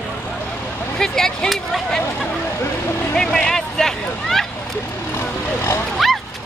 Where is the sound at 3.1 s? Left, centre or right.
Centre.